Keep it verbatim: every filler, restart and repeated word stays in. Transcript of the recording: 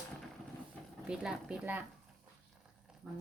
ปิดละ ปิดละ